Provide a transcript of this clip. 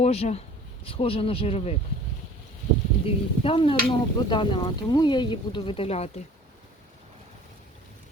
Схожа на жировик. Дивіться, там ні одного плода нема, тому я її буду видаляти.